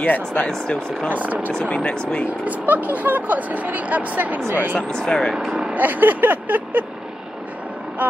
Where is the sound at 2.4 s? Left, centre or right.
Right.